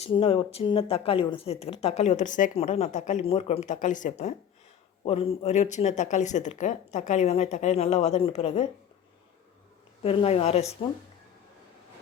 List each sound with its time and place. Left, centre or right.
0.0 s speech: left
10.0 s speech: left